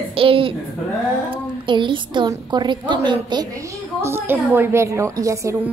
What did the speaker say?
el listón correctamente y envolverlo y hacer un